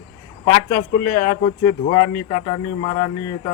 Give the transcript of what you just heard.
পাট চাষ করলে এক হচ্ছে ধোয়ানি, কাটানি, মারানি, এটা।